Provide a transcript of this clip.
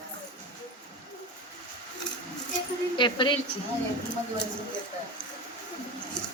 एप्रिलची. एप्रिलमध्ये.